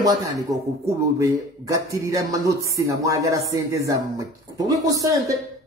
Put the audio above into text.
Mwatandika okugattirira manotsi nga mwagala sente zammwe. Tuli ku sente.